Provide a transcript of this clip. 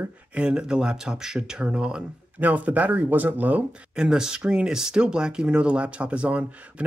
And the laptop should turn on. Now, if the battery wasn't low and the screen is still black, even though the laptop is on, the